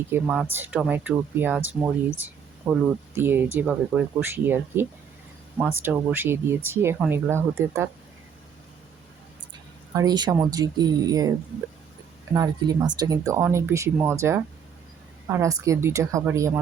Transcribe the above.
মাছ, tomato, পেঁয়াজ, মরিচ, হলুদ দিয়ে যেভাবে করে কষিয়ে আর কি মাছটাও বসিয়ে দিয়েছি। এখন এগুলা হতে থাক। আর এই সামুদ্রিক এই নারকেলি মাছটা কিন্তু অনেক বেশি মজা। আর আজকে দুইটা খাবারই আমার।